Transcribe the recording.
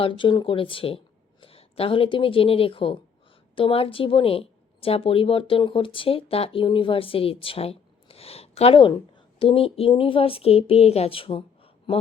অর্জন করেছে, তাহলে তুমি জেনে রেখো, তোমার জীবনে যা পরিবর্তন ঘটছে তা ইউনিভার্সের ইচ্ছায়, কারণ তুমি ইউনিভার্সকে পেয়ে গেছো।